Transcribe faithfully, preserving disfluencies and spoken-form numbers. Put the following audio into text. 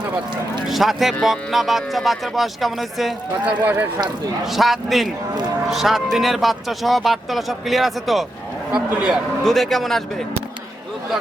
সাথে বকনা বাচ্চা। বাচ্চার বয়স কেমন হয়েছে? বাচ্চার বয়স সাত দিন। সাত দিন। সাত দিনের বাচ্চা সহ বাটতলা সব ক্লিয়ার আছে তো? সব ক্লিয়ার। দুধে কেমন আসবে? দুধ।